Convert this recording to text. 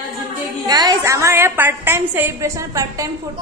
Guys, আমাৰ ইয়াৰ part time celebration, part time.